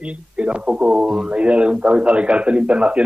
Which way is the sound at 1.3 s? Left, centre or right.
Centre.